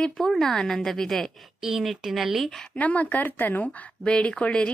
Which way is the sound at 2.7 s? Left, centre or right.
Left.